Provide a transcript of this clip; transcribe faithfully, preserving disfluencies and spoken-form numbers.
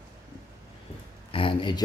And it